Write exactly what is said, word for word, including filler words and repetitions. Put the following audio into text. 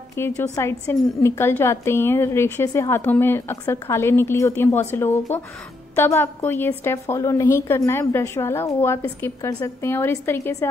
के जो साइड से निकल जाते हैं रेशे से, हाथों में अक्सर खालें निकली होती हैं बहुत से लोगों को, तब आपको ये स्टेप फॉलो नहीं करना है ब्रश वाला, वो आप स्किप कर सकते हैं। और इस तरीके से।